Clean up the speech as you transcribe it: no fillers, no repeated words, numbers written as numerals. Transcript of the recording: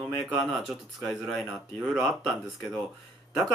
のメーカーのはちょっと使いづらいなっていろいろあったんですけど、だか